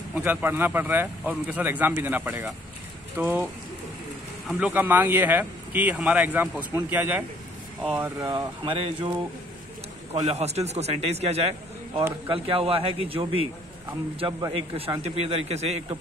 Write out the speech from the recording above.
उनके साथ पढ़ना पड़ रहा है और उनके साथ एग्ज़ाम भी देना पड़ेगा। तो हम लोग का मांग ये है कि हमारा एग्ज़ाम पोस्टपोन किया जाए और हमारे जो कॉलेज हॉस्टल्स को सैनिटाइज़ किया जाए। और कल क्या हुआ है कि जो भी हम जब एक शांतिप्रिय तरीके से एक तो।